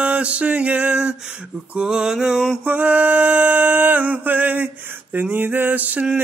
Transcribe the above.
誓言，如果能挽回对你的失恋。